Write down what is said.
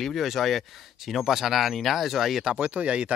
Eso ahí, si no pasa nada ni nada, eso ahí está puesto y ahí está.